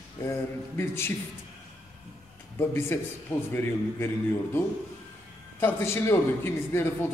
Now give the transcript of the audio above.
Bir çift biceps poz veriliyordu. Tartışılıyordu. Kimisi derdi.